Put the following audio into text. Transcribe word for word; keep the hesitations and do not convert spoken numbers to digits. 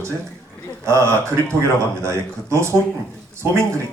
아, 그립톡이라고 합니다. 예, 그것도 소민, 소민 그립.